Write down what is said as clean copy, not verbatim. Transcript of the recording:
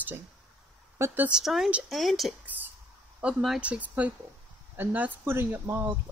But the strange antics of Matrix people, and that's putting it mildly.